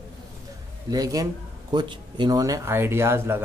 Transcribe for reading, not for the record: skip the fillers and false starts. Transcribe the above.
लेकिन कुछ इन्होंने आइडियाज़ लगाए।